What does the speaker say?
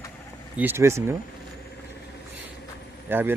East facing 50.